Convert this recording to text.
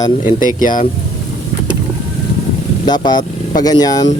Intake yan. Dapat pag ganyan,